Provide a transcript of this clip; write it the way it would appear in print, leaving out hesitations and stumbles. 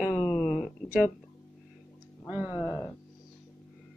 जब।